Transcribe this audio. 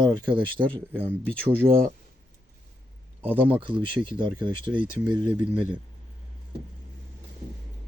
Arkadaşlar, yani bir çocuğa adam akıllı bir şekilde arkadaşlar eğitim verilebilmeli.